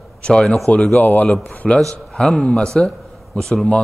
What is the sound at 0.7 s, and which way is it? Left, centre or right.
A man's voice, left.